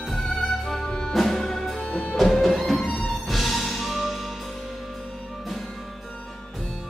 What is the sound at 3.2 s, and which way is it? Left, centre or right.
Music, centre.